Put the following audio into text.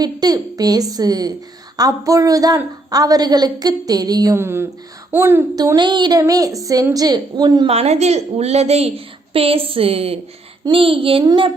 விட்டு பேசு. அப்பொழுதுதான் அவர்களுக்கு தெரியும். உன் துணையிடமே சென்று உன் மனதில் உள்ளதை பேசு. நீ என்ன